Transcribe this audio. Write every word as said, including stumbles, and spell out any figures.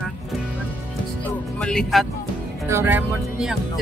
Untuk melihat Doraemon ini yang.